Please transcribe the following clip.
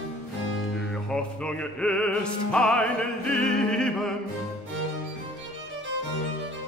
Die Hoffnung ist mein Leben.